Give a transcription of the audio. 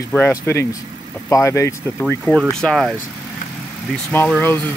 Brass fittings, a 5/8 to 3/4 size. These smaller hoses